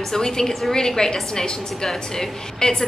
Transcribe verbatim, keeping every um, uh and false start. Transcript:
So we think it's a really great destination to go to. It's a